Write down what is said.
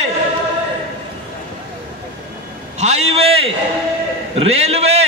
Highway, railway.